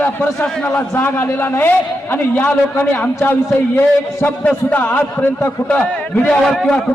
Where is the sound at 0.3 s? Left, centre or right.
Centre.